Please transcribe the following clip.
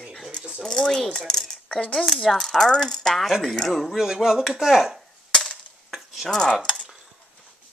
Boy, because this is a hard back. Henry, you're doing really well. Look at that. Good job.